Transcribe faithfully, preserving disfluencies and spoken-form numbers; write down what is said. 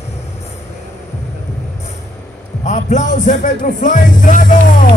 Aplauze pentru Flying Dragon!